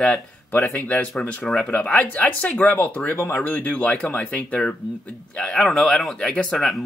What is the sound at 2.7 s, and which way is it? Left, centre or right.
Speech, left.